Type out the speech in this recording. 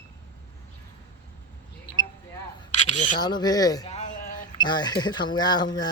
สวัสดีครับลูกพี่ ทำงาน ทำงาน.